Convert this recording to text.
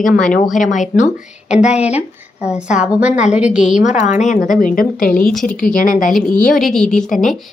മനോഹരമായിരുന്നു. എന്തായാലും സാബുമോൻ നല്ലൊരു ഗെയിമറാണ് എന്നത് വീണ്ടും തെളിയിച്ചിരിക്കുകയാണ്. എന്തായാലും ഈ ഒരു രീതിയിൽ തന്നെ.